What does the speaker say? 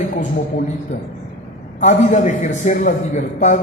Y cosmopolita, ávida de ejercer las libertades.